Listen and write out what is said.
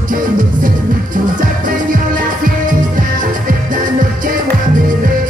Serrucho. Se prendió la fiesta, esta noche voy a beber.